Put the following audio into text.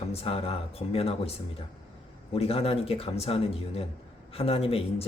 감사하라 권면하고 있습니다. 우리가 하나님께 감사하는 이유는 하나님의 인자.